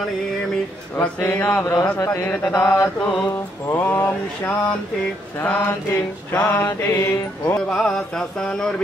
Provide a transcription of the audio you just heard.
स्वस्ति न बृहस्पतिर्दधातु। ॐ शान्ति शान्ति शान्ति। ॐ वाससनुर्।